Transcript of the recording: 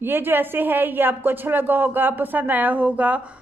ये जो ऐसे है ये आपको अच्छा लगा होगा, पसंद आया होगा।